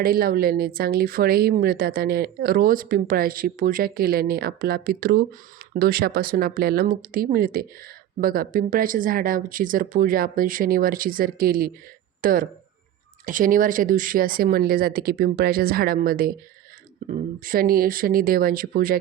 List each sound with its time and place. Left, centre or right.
0.0 s speech: right